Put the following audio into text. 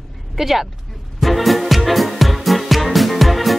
Good job.